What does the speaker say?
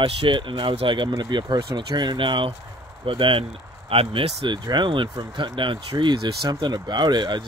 Shit, and I was like, I'm gonna be a personal trainer now. But then I missed the adrenaline from cutting down trees. There's something about it.